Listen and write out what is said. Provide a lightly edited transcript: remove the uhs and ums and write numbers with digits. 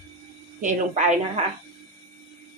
เทลงไปนะคะ